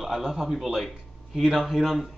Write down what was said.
I love how people like hate on.